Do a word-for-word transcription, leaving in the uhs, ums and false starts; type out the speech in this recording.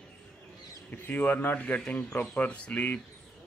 If you are not getting proper sleep.